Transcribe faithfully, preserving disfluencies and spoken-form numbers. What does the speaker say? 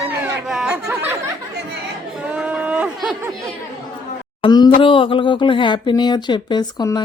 అందరూ ఒకరికొకరు happy new year చెప్పేసుకున్నాం.